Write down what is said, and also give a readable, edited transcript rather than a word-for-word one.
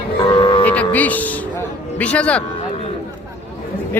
এটা 20,000।